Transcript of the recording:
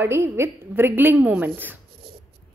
Body with wriggling movements.